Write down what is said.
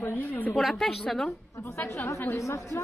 C'est pour la pêche, ça, non? C'est pour ça que je suis en train de sortir.